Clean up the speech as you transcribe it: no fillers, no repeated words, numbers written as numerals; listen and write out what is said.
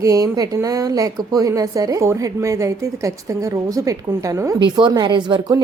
ఏం పెట్టినా లేకపోయినా సరే ఫోర్ హెడ్ మీద అయితే ఇది ఖచ్చితంగా రోజు పెట్టుకుంటాను. బిఫోర్ మ్యారేజ్ వరకు.